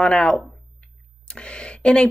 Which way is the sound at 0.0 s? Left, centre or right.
Centre.